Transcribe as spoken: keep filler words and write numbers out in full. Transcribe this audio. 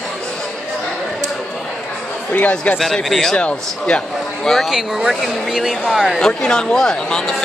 What do you guys got to say for yourselves? Yeah. Working. We're working really hard. Working on what? I'm on the